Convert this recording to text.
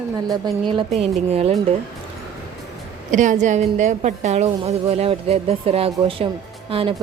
നല്ല ഭംഗിയുള്ള പെയിൻറ്റിങ്ങുകളുണ്ട്. രാജാവിന്റെ പട്ടാളവും അതുപോലെ അവരുടെ ദസറാഘോഷം, ആന.